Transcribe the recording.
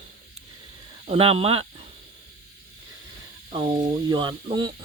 เอาน้ำมา เอาหยอดลง